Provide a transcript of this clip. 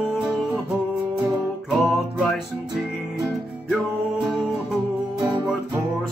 ho, cloth, rice and tea. Yo ho, worth